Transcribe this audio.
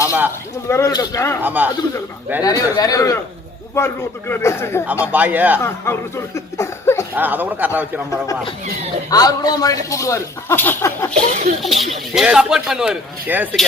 ஆமா. உங்களுக்கு வேற ஒரு ஆமா. அது. வேற ஒரு. உப்பாருக்கு ஒருத்தர் எஸ்ஐ. ஆமா பாய். அவருக்கு சொல்லு. அதை கூட கரெக்டா வச்சிரோம் பாருமா. அவர் கூட மறுபடியும் கூப்பிடுவாரு, சப்போர்ட் பண்ணுவாரு. கேஸுக்கு.